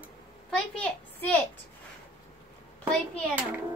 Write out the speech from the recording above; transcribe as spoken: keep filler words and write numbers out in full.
Play piano. Sit. Play piano.